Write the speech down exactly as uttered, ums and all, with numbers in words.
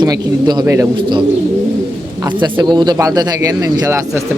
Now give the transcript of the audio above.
সময় কী দিতে হবে এটা বুঝতে হবে। আস্তে আস্তে কবুতর পালতে থাকেন, ইনশাল্লাহ আস্তে আস্তে।